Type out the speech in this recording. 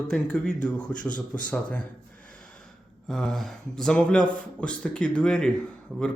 Коротеньке відео хочу записати. Замовляв ось такі двері в.